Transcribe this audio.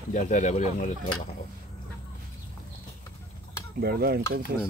Ya el cerebro ya no le trabajaba. ¿Verdad? Entonces.